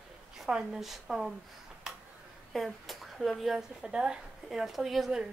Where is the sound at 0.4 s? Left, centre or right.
Centre.